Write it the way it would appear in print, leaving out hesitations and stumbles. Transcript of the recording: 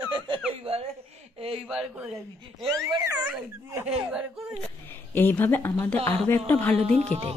এইবারে কোথায় যাবি? এইবারে কোথায় যাবি? এইবারে কোথায়? এইভাবে আমাদের আরও একটা ভালো দিন কেটে।